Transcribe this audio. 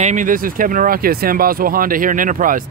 Amy, this is Kevin Araki at Sam Boswell Honda here in Enterprise.